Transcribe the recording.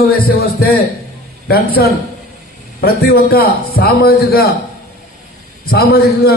వేసి వస్తే పెన్షన్ ప్రతి ఒక్క సామాజికంగా.